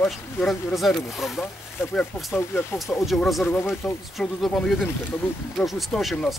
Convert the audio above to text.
Rezerwy, prawda? Jak powstał oddział rezerwowy, to z przodu dodawano jedynkę. To był załóżmy 118.